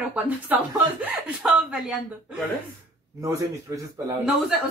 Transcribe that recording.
Cuando estamos peleando. ¿Cuál es? No use mis propias palabras. No use, o